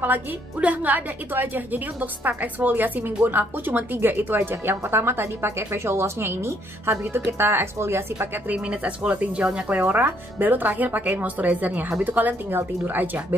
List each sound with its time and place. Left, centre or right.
0.0 s a woman's voice: right
8.5 s a woman's voice: centre
9.8 s a woman's voice: right